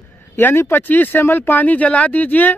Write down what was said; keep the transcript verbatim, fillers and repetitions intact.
यानी पच्चीस M L पानी जला दीजिए।